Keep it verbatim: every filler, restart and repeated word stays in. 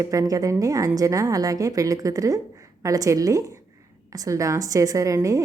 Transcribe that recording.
చెప్పాను కదండి, అంజన అలాగే పెళ్లి కూతురు వాళ్ళ చెల్లి అసలు డాన్స్ చేశారండి.